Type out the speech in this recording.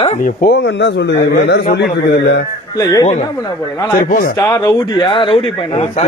நீங்க போங்கன்னு தான் சொல்லுது. இவ்வளவு நேரம் சொல்லிட்டு இருக்குது இல்ல. இல்ல, ஏத்தி என்ன பண்ண போற? நான் சரி, போங்க. ஸ்டார் ரவுடியா? ரவுடி பையனா?